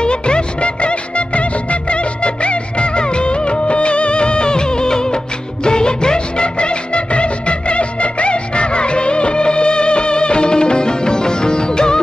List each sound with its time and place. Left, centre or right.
0.0 s music of bollywood: left